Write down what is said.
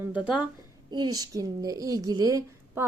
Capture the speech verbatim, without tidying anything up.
Da ilişkinle ilgili.